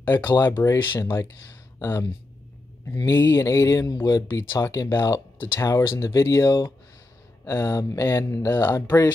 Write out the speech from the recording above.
A collaboration, like me and Aedyn would be talking about the towers in the video, and I'm pretty